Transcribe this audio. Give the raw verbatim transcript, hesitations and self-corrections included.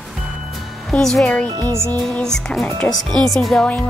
He's very easy. He's kind of just easygoing.